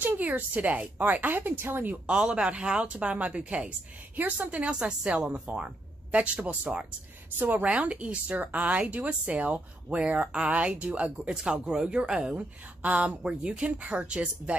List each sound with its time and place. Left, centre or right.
0.0 s a woman's voice: right
2.0 s a woman's voice: centre
12.4 s a woman's voice: right